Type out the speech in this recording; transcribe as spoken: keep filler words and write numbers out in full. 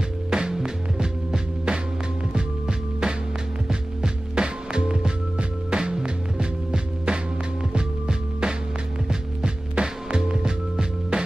(no speech)